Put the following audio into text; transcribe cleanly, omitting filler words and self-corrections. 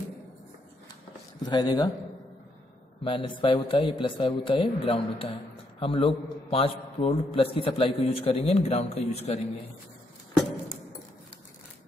दिखाई देगा -5 होता है, ये +5 होता है, ये ग्राउंड होता है। हम लोग 5 वोल्ट प्लस की सप्लाई को यूज करेंगे, ग्राउंड का यूज करेंगे।